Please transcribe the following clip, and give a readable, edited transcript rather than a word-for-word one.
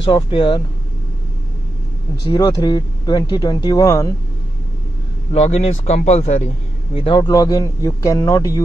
Software 03 2021, login is compulsory. Without login you cannot use.